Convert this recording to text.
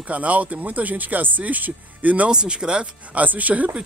Canal. Tem muita gente que assiste e não se inscreve, assiste repetido.